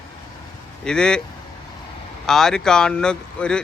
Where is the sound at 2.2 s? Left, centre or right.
Centre.